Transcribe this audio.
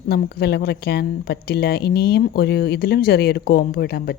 നമുക്ക് വില കുറയ്ക്കാൻ പറ്റില്ല, ഇനിയും ഒരു ഇതിലും ചെറിയൊരു കോംബോ ഇടാൻ പറ്റില്ല.